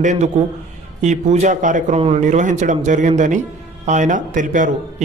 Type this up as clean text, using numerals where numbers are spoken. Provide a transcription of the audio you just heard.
ఉండేందుకు ఈ పూజా కార్యక్రమం నిర్వహించడం జరిగిందని ఆయన తెలిపారు.